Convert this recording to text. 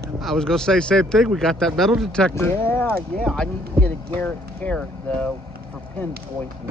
I was going to say same thing. We got that metal detector. Yeah. I need to get a Garrett Carrot, though, for pinpointing.